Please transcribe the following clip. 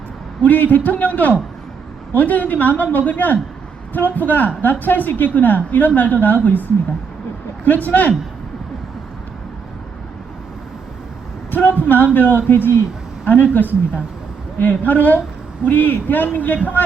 우리 대통령도 언제든지 마음만 먹으면 트럼프가 납치할 수 있겠구나 이런 말도 나오고 있습니다. 그렇지만 트럼프 마음대로 되지 않을 것입니다. 예, 바로 우리 대한민국의 평화.